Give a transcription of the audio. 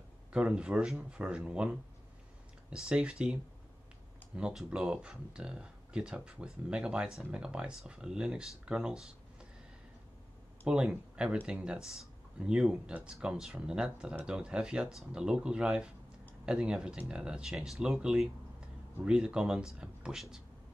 Current version, version 1. The safety, not to blow up the GitHub with megabytes and megabytes of Linux kernels. Pulling everything that's new that comes from the net that I don't have yet on the local drive, adding everything that I changed locally, read the comment and push it.